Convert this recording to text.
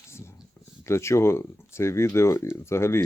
Для чого це відео взагалі?